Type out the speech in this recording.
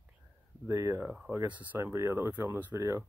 The I guess the same video that we filmed this video.